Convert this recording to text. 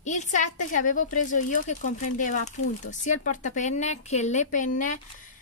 Il set che avevo preso io, che comprendeva appunto sia il portapenne che le penne.